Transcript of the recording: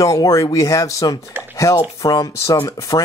Don't worry, we have some help from some friends.